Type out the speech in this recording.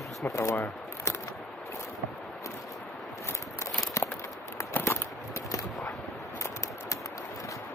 Смотровая.